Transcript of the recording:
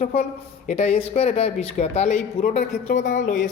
ক্ষেত্রফল, এটা এ স্কোয়ার, এটা বি স্কোয়ার। তাহলে এই পুরোটার ক্ষেত্রফল দাঁড়ালো এ।